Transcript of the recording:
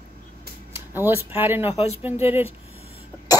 Unless Pat and her husband did it.